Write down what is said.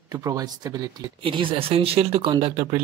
to provide stability. It is essential to conduct a